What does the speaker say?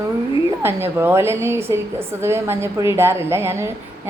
നുള്ളു മഞ്ഞൾപ്പൊടി. ഓലന് ശരിക്കും സ്വതവേ മഞ്ഞൾപ്പൊടി ഇടാറില്ല. ഞാൻ.